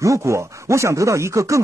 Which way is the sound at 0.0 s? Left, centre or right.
Right.